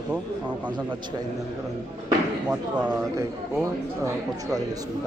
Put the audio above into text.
관상 가치가 있는 그런 토마토가 되고 고추가 되겠습니다.